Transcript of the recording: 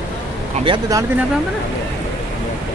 කඹයක්ද දාලා තියෙන්නේ අපේ අන්දර?